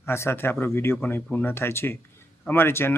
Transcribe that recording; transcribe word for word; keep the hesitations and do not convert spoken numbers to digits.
આ સાથે આપણો વિડીયો પણ અહીં પૂર્ણ થાય છે. અમારી ચેનલ.